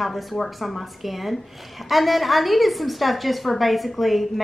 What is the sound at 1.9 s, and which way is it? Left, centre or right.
A woman's voice, centre.